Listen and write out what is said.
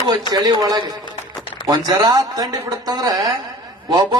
ಚಳಿ ಒಳಗೆ ಒಂದ್ ಜರಾ ತಂಡಿ ಬಿಡುತ್ತಂದ್ರ ಒಬ್ಬ.